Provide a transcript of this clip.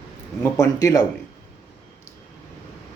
मग पणती लावली.